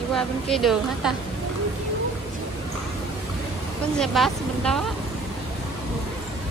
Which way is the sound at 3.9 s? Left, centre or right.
Centre.